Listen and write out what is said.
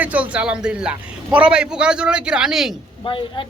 চলছে আলহামদুলিল্লাহ। বড় ভাই, বুখারা জোড়া কি রানিং? ভাই।